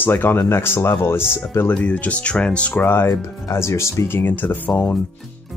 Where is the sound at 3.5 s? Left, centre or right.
Left.